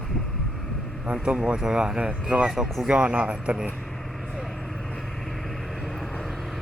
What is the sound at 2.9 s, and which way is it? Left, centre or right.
Speech, right.